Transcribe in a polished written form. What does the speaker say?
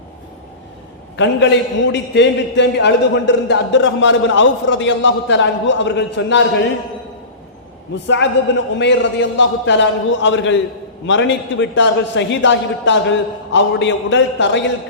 கண்களை மூடி தேம்பி தேம்பி அழுது கொண்டிருந்த அப்துர் ரஹ்மான் இப்னு அவுஃப் ரலியல்லாஹு தஆலா அன்ஹு அவர்கள் சொன்னார்கள், முஸ்அப் இப்னு உமைர் ரலியல்லாஹு தஆலா அன்ஹு அவர்கள் மரணித்து விட்டார்கள், ஷஹீதாகி விட்டார்கள். அவருடைய உடல் தரையில்